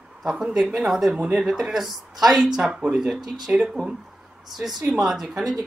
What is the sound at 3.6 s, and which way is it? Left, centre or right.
Speech, right.